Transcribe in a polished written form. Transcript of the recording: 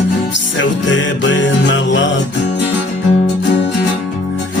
Все у тебе на лад.